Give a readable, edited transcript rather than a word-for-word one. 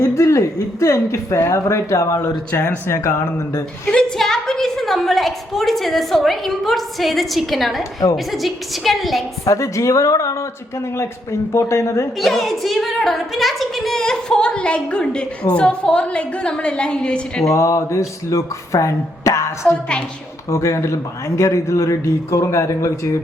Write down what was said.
ഇതില്ലേ, ഇത് എനിക്ക് ഫേവറേറ്റ് ആവാനുള്ള ഒരു ചാൻസ് ഞാൻ കാണുന്നുണ്ട്. ഇത് ജാപ്പനീസ് നമ്മൾ എക്സ്പോർട്ട് ചെയ്ത, സോറി, ഇമ്പോർട്ട് ചെയ്ത ചിക്കൻ ആണ്. It's chicken legs. അത് ജീവനോടാണോ ചിക്കൻ നിങ്ങൾ ഇമ്പോർട്ട് ചെയ്യുന്നത്? ജീവനോടാണ്. പിന്നെ ആ ചിക്കന് ഫോർ ലെഗ് ഉണ്ട്. So four leg നമ്മളെല്ലാം ഇതിൽ വെച്ചിട്ടുണ്ട്. Wow, this look fantastic. Oh, thank you. Okay, കണ്ടില്ല, ഭയങ്കര രീതിയിലുള്ളൊരു ഡീക്കോറും കാര്യങ്ങളൊക്കെ ചെയ്തിട്ടുണ്ട്.